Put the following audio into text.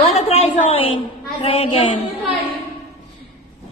Wanna try, Zoe? Try again.